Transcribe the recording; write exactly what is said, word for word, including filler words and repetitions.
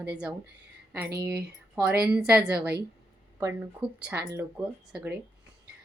जाऊन आणि फॉरेनचा जवाई, पण खूप छान लोक सगळे.